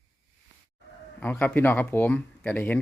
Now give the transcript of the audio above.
เอาครับพี่น้องครับผมก็ได้เห็น